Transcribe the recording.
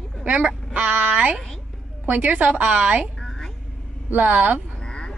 Remember, I, point to yourself, I love.